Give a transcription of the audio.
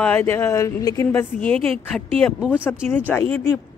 लेकिन बस ये कि खट्टी वो सब चीज़ें चाहिए थी।